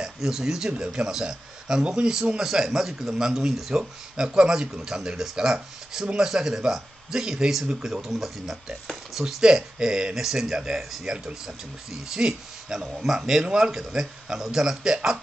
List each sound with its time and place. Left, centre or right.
0.0 s speech: centre
9.4 s speech: centre